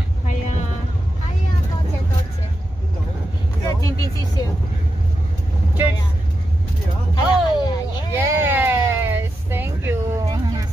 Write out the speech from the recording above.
係啊。哎呀，多謝多謝。邊度？即係前邊少少。 Church. 係啊。 Oh, yes. Thank you.